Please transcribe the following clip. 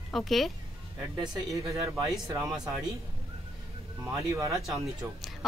Okay. Address है 1022 रामा साड़ी, मालीवाड़ा, चांदनी चौक।